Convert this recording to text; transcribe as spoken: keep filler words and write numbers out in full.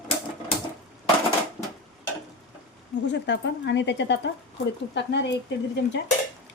बघू शकता आपण. आणि त्याच्यात आता थोडे तूप टाकणार आहे, एक ते दीड चमचा.